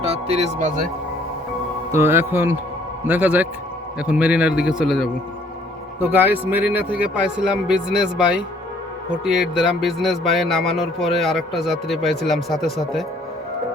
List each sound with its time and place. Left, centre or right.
0.0 s speech: right
1.9 s speech: centre